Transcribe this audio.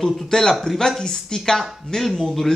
Tutela privatistica nel mondo del